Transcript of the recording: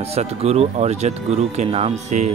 सतगुरु और जतगुरु के नाम से।